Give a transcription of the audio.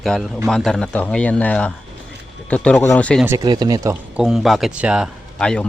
Umaandar na to. Ngayon, tuturo ko na lang sa inyo yung sekreto nito kung bakit siya ayaw.